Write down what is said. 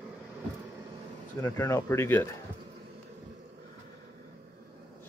It's going to turn out pretty good.